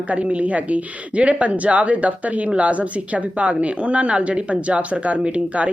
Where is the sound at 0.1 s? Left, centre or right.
Right.